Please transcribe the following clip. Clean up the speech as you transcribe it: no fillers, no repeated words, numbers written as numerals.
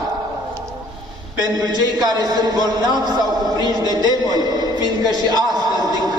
Pentru cei care sunt bolnavi sau cuprinși de demoni, fiindcă și astăzi, din